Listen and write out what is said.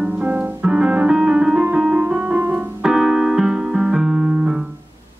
(no speech)